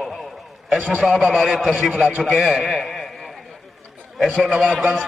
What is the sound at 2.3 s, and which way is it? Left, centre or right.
Speech, centre.